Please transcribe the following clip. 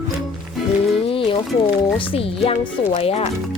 นี่โอ้โห สียังสวยอะ่ะ